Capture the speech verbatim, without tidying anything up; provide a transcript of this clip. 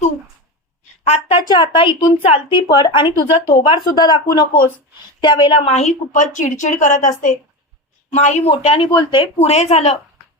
तू. आत्ताच्या आता इथून चालती पड आणि तुझं थोबाड सुद्धा दाखवू नकोस. त्यावेळेला माही खूपच चिडचिड करत असते. माही मोठ्याने बोलते, पुरे झालं.